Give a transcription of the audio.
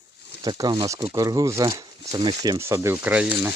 Така у нас кукуруза. Це ми сіємо сади України.